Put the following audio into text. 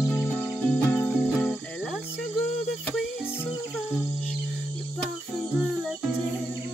Elle a ce goût de fruits sauvages, le parfum de la terre.